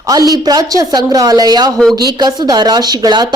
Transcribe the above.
ಅಲ್ಲಿ ಪ್ರಾಚ್ಯ ಸಂಗ್ರಹಾಲಯ ಹೋಗಿ ಕಸದ ರಾಶಿಗಳ.